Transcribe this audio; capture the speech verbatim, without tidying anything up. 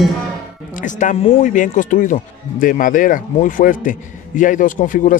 Está muy bien construido, de madera, muy fuerte, y hay dos configuraciones.